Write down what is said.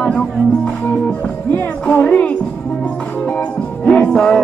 Tiempo, Rick. Eso.